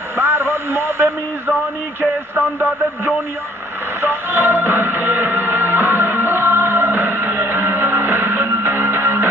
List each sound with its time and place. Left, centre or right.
0.2 s radio: right
4.0 s music: right